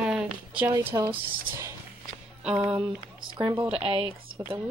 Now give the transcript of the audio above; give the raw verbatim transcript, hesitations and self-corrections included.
Uh, jelly toast, um, scrambled eggs with a